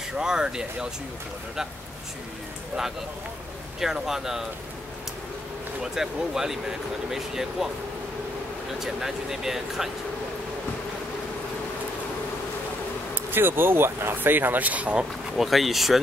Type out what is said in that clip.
12点要去火车站，去布拉格。这样的话呢，我在博物馆里面可能就没时间逛了，我就简单去那边看一下。这个博物馆呢非常的长，我可以旋。